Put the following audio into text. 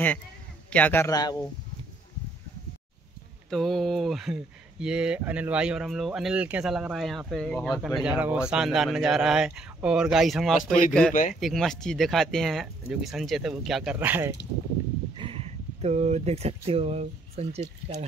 हैं क्या कर रहा है वो। तो ये अनिल भाई और हम लोग। अनिल कैसा लग रहा है यहाँ पे? यहाँ का नज़ारा बहुत शानदार नज़ारा है। और गाइस हम आपको एक मस्त चीज़ दिखाते हैं जो कि संचित है वो क्या कर रहा है। तो देख सकते हो संचित क्या।